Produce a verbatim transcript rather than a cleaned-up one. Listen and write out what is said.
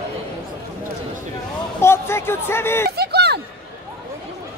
On sekund, Sevinch. Sekund.